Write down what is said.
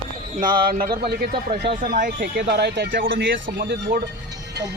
नगरपालिकेचं प्रशासन आहे, ठेकेदार आहे, त्यांच्याकडून हे संबंधित बोर्ड.